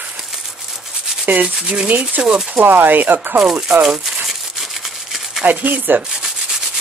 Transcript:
is you need to apply a coat of adhesive.